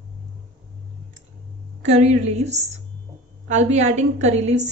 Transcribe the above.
Curry leaves. I'll be adding curry leaves.